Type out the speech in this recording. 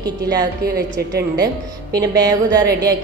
കിറ്റിലാക്കി വെച്ചിട്ടുണ്ട്. പിന്നെ ബാഗ് ഇതാ റെഡിയാക്കി.